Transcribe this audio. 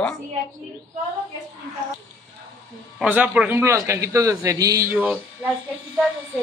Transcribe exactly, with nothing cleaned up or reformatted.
Sí, aquí todo lo que es pintado. O sea, por ejemplo, las cajitas de cerillos. Las cajitas de